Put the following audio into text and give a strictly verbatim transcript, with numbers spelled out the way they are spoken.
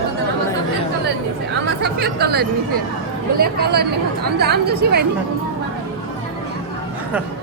આમાં સફેદ કલરની છે, આમાં સફેદ કલરની છે, બ્લેક કલરની. આમ તો આમ તો સિવાય નહીં.